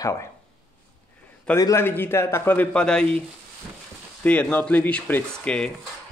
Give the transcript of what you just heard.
Hele. Tadyhle vidíte, takhle vypadají ty jednotlivé špricky.